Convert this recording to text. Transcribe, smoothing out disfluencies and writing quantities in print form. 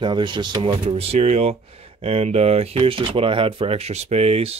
Now there's just some leftover cereal. And here's just what I had for extra space.